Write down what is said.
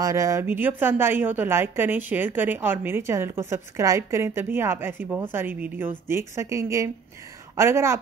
और वीडियो पसंद आई हो तो लाइक करें, शेयर करें और मेरे चैनल को सब्सक्राइब करें, तभी आप ऐसी बहुत सारी वीडियोस देख सकेंगे। और अगर आप